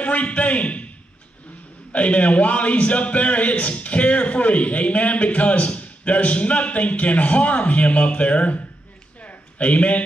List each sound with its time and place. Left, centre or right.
0.0 s a man's voice: left
1.9 s a man's voice: left
9.2 s a sound: left